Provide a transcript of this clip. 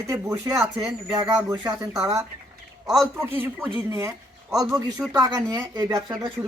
বসে আছেন, বেকার বসে আছেন, তারা অল্প কিছু পুঁজি নিয়ে, অল্প কিছু টাকা নিয়ে এই ব্যবসাটা শুরু।